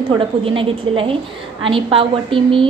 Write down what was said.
थोडा पुदिना घेतलेला आहे आणि पाववाटी मी.